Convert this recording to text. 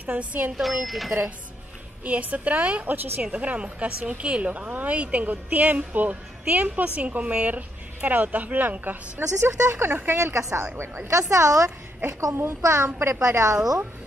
Están 123. Y esto trae 800 gramos, casi un kilo. Ay, tengo tiempo, tiempo sin comer caraotas blancas. No sé si ustedes conozcan el casabe. Bueno, el casabe es como un pan preparado.